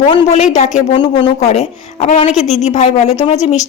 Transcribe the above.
বোন বলেই ডাকে, বনু বনু করে, আবার অনেকে দিদি ভাই বলে। তোমরা যে মিষ্টি।